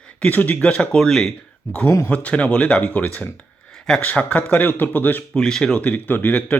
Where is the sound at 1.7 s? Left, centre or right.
Left.